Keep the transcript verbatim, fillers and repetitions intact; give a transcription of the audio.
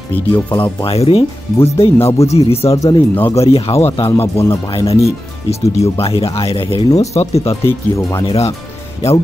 Video flop भयो रे, बुझ्दै नबुझी रिसर्च नै नगरी हावातालमा बोल्न भएन नि। स्टुडियो बाहिर आएर हेर्नु सत्य तथ्य के हो भनेर।